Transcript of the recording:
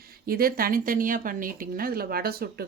இதே தனித்தனியாக பண்ணிட்டிங்கன்னா இதில் வடை சுட்டு.